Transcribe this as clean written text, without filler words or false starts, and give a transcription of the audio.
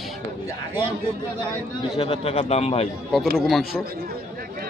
20,000 টাকা দাম ভাই। কতটুকু মাংস?